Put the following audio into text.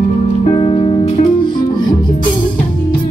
I hope you're feeling happy now.